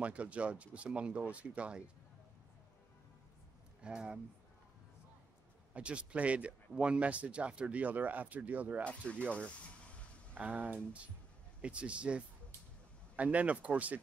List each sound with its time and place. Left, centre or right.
0.0 s speech: centre
3.8 s speech: centre
5.7 s speech: centre
9.0 s speech: centre
10.3 s speech: right